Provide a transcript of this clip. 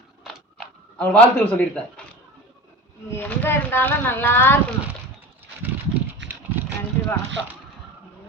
அவங்க வாழ்த்துக்கள் சொல்லியிருந்தார். நீங்கள் எங்கே இருந்தாலும் நல்லா இருக்கணும். நன்றி, வணக்கம்.